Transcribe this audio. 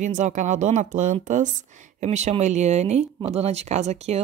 Bem-vindos ao canal Dona Plantas. Eu me chamo Eliane, uma dona de casa que